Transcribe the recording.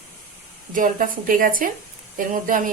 জলটা ফুটে গেছে, এর মধ্যে আমি